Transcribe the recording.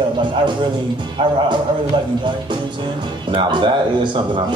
Like, I really like you, guy. You know what I'm saying? Now that is something I